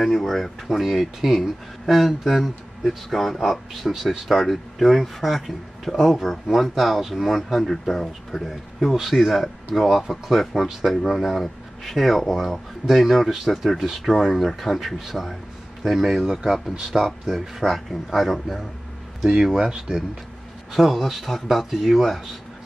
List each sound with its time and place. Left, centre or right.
0.0 s speech: centre
3.9 s speech: centre
16.9 s speech: centre
17.3 s speech: centre
19.6 s speech: right
20.7 s speech: centre